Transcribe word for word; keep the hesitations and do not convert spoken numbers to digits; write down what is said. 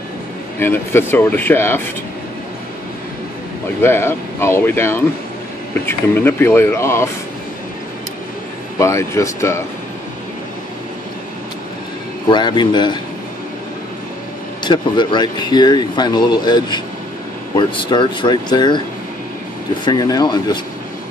And it fits over the shaft like that, all the way down. But you can manipulate it off by just uh, grabbing the tip of it right here. You can find a little edge where it starts right there, your fingernail, and just